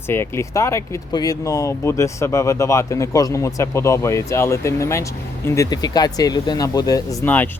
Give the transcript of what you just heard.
Як ліхтарик, відповідно, буде себе видавати. Не кожному це подобається, але тим не менш ідентифікація людина буде значно.